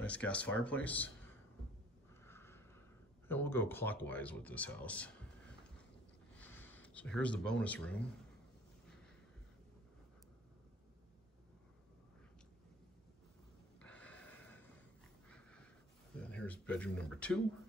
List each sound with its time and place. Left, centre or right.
0.0 s speech: centre
2.2 s a sound: centre
3.3 s speech: centre
6.3 s speech: centre
13.7 s a sound: centre
16.2 s speech: centre